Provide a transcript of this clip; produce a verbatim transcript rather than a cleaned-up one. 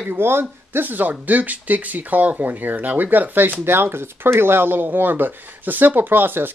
Everyone, this is our Duke's Dixie car horn here. Now we've got it facing down because it's a pretty loud little horn, but it's a simple process.